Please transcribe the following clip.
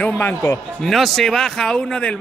Un banco. No se baja uno del